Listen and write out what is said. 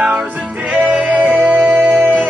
Hours a day.